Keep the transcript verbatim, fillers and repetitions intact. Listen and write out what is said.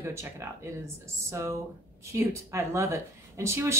Go check it out. It is so cute. I love it. And she was